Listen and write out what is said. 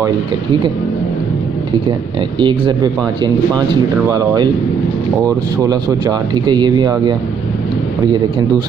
Oil के, ठीक है, ठीक है, 1 ज़रबे 5 यानी कि 5 लीटर वाला ऑयल और 1604, ठीक है, ये भी आ गया। और ये देखें दूसरा।